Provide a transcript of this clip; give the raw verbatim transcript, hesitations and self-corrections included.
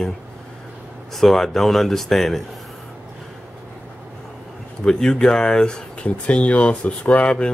So I don't understand it. But you guys continue on subscribing.